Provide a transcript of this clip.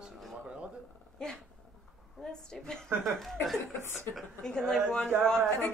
So you can walk around with it? Yeah. That's stupid. You can like walk I think.